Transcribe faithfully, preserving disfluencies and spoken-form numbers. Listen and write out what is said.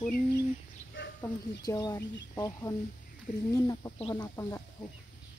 Penghijauan pohon beringin apa pohon apa nggak tahu.